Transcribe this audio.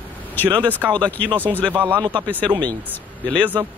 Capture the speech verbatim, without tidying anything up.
Tirando esse carro daqui, nós vamos levar lá no Tapeceiro Mendes, beleza?